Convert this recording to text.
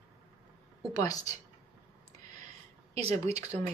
Упасть. И забыть, кто мы.